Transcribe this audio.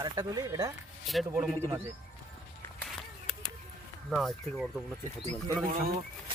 আরেকটা তুলি, এটা এটা একটু বড় মতন আছে। না, এর থেকে বড় তো মনে হচ্ছে। বড়।